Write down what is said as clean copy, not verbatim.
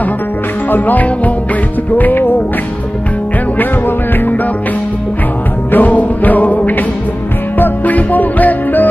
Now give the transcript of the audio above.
A long, long way to go, and where we'll end up, I don't know. But we won't let